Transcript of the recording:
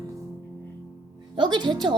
여기 대체.